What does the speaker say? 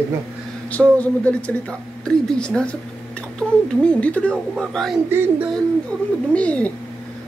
No? So, sa madalit salita, 3 days na, sabi ko, hindi ako dumudumi. Hindi tuloy ako kumakain din dahil hindi ako dumudumi.